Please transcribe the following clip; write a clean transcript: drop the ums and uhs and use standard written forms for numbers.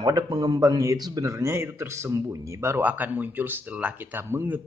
Mode pengembangnya itu sebenarnya itu tersembunyi, baru akan muncul setelah kita mengetik.